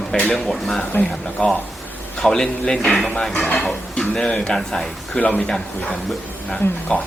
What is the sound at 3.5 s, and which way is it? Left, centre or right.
Speech, centre.